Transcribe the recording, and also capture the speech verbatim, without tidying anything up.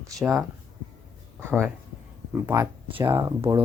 বাচ্চা হয়, বাচ্চা বড়।